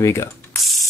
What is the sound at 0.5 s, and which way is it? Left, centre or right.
Mechanisms, centre.